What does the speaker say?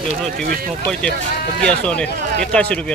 24 મગફળી છે, 1181 રૂપિયા.